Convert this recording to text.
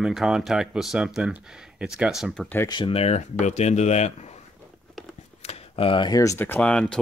In contact with something, it's got some protection there built into that. Here's the Klein.